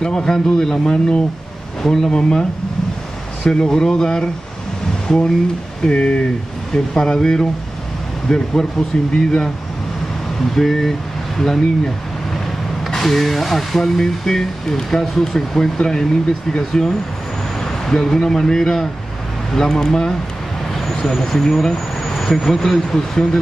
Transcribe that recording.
Trabajando de la mano con la mamá, se logró dar con el paradero del cuerpo sin vida de la niña. Actualmente el caso se encuentra en investigación. De alguna manera la mamá, o sea la señora, se encuentra a disposición de